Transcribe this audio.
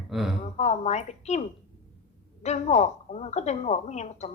เออ ก็เอาไม้ไปจิ้ม ดึงออก ของมันก็ดึงออก ไม่ยังก็จะ